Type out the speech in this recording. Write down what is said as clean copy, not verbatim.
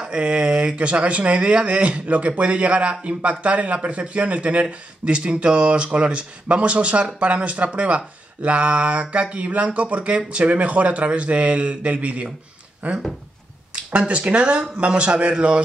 Que os hagáis una idea de lo que puede llegar a impactar en la percepción el tener distintos colores. Vamos a usar para nuestra prueba la kaki blanco porque se ve mejor a través del vídeo, ¿eh? Antes que nada, vamos a ver los